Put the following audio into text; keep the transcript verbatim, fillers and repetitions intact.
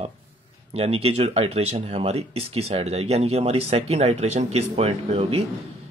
यानी कि जो आइट्रेशन है हमारी इसकी साइड जाएगी, यानी कि हमारी सेकंड आइट्रेशन किस पॉइंट पे होगी?